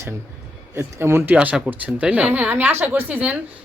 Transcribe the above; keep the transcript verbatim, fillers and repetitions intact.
এ- এমনটি আশা করছেন, তাই না? হ্যাঁ হ্যাঁ আমি আশা করছি যে।